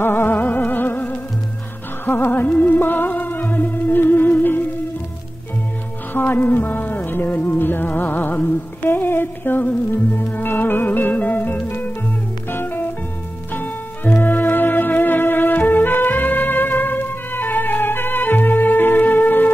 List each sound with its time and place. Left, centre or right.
0.0 s music: left
6.1 s music: left